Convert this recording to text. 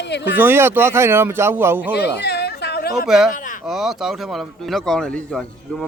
ကန်စွန်းရွက်သွားခိုင်းတာတော့ မကြားဖူးပါဘူး၊ ဟုတ်လို့လား။ ဟုတ်ပဲ။ အော် စာအုပ်ထဲမှာလည်း တွေ့တော့ ကောင်းတယ်လေ ကျွန်တော်လူမ